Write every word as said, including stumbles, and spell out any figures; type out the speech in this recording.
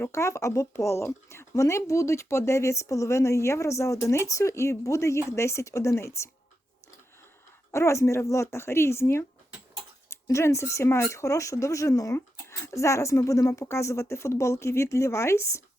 Рукав або поло. Вони будуть по дев'ять з половиною євро за одиницю і буде їх десять одиниць. Розміри в лотах різні. Джинси всі мають хорошу довжину. Зараз ми будемо показувати футболки від Levi's.